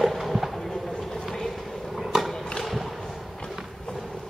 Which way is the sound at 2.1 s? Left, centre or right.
Centre.